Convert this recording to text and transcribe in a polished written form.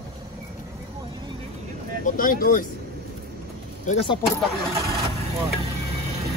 Botar em dois. Pega essa ponta pra mim. Ó.